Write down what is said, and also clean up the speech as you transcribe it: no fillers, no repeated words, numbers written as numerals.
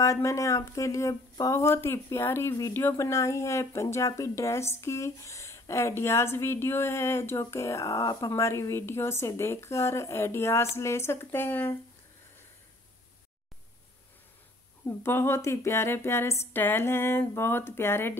बाद मैंने आपके लिए बहुत ही प्यारी वीडियो बनाई है, पंजाबी ड्रेस की आइडियाज़ वीडियो है, जो कि आप हमारी वीडियो से देखकर आइडियाज़ ले सकते हैं। बहुत ही प्यारे प्यारे स्टाइल हैं, बहुत प्यारे।